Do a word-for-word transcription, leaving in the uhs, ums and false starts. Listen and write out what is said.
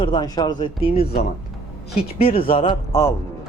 Sıfırdan şarj ettiğiniz zaman hiçbir zarar almıyor.